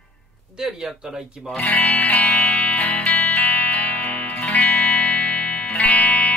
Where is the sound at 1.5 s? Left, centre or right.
Left.